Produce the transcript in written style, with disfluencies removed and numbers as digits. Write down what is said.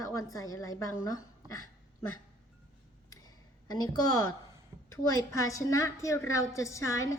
อ้วนใส่อะไรบ้างเนาะอ่ะมา อันนี้ก็ ถ้วยภาชนะที่เราจะใช้นะ